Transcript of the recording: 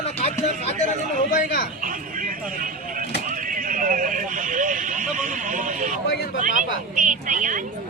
ಹೋಗ ಈಗ. ಪಾಪ.